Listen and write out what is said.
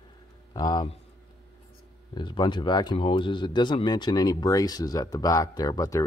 There's a bunch of vacuum hoses. It doesn't mention any braces at the back there, but there